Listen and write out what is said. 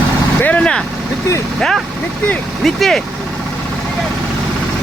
പേരെന്നാ? നിത്തി. നിത്തി.